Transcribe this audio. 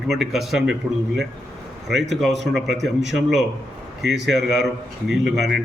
ఇటువంటి కష్టాన్ని ఎప్పుడు చూడలే. రైతుకు అవసరమైన ప్రతి అంశంలో కేసీఆర్ గారు నీళ్లు కానివ్వండి.